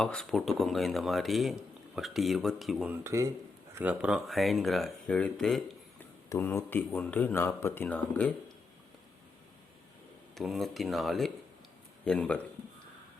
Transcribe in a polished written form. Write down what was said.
Box போட்டுக்கோங்க இந்த மாதிரி. ஃபஸ்ட்டு 21, அதுக்கப்புறம் ஐங்கிற எழுத்து 91 44 94 80.